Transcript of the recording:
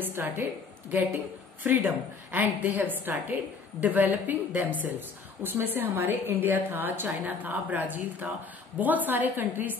Started getting freedom and they have started developing themselves. उसमें से हमारे इंडिया था, चाइना था, ब्राजील था, बहुत सारे कंट्रीज।